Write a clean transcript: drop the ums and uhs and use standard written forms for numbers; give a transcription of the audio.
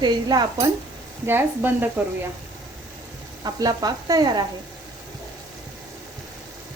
स्टेजला आपण गॅस बंद करूया. आपला पाक तयार आहे.